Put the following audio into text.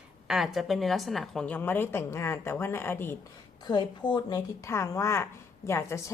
อาจจะเป็นในลักษณะของยังไม่ได้แต่งงาน แต่ว่าในอดีตเคยพูดในทิศทางว่าอยากจะ